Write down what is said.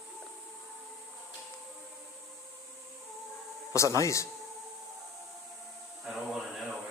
What's that noise? I don't want to know.